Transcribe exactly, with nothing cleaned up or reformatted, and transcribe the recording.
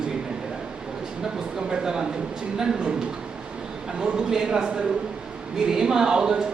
ఏంటంటే ఒక చిన్న పుస్తకం పెడతారు అందరూ, చిన్న నోట్బుక్. ఆ నోట్బుక్లో ఏం రాస్తారు? మీరు ఏం అవదలుచుకున్నారు?